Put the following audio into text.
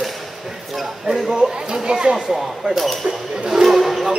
我那个线线，拜托。